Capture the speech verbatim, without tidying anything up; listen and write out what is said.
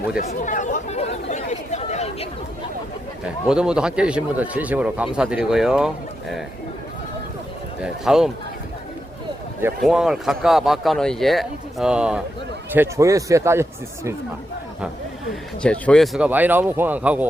못했습니다. 예, 모두 모두 함께 해주신 분들 진심으로 감사드리고요. 예. 예, 다음 이제 공항을 갈까 말까는 이제 어, 제 조회수에 딸려 있습니다. 어, 제 조회수가 많이 나오면 공항 가고.